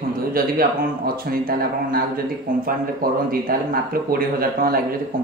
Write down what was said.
ଦେଖନ୍ତୁ, ଯଦି ବି ଆପଣ ଅଛନ୍ତି, ତାହେଲେ ଆପଣଙ୍କ ନାଁକୁ ଯଦି କମ୍ପାନୀରେ କରନ୍ତି, ତାହେଲେ ମାତ୍ର 20,000 ଟଙ୍କା ଲାଗିବ। ଯଦି।